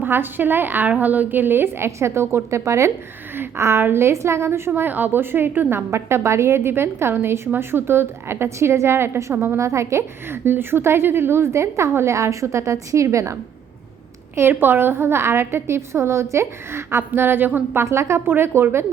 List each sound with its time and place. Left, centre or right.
0.0 s a woman's voice: right
9.3 s a woman's voice: right
9.6 s a woman's voice: right
10.2 s a woman's voice: right
14.3 s a woman's voice: right
17.2 s a woman's voice: right
17.8 s a woman's voice: right
18.3 s a woman's voice: right